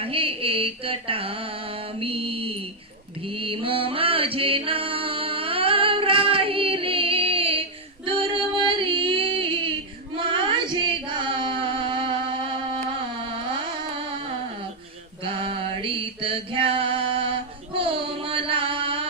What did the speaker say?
आहे एकटा मी, भीम माझे नाव, राहिले दूरवरी माझे गाव. गाडीत घ्या हो मला.